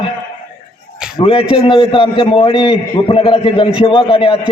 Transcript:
धुळ्याचेच नव्हे तर आमच्या मोहाडी उपनगराचे जनसेवक आणि आजचे.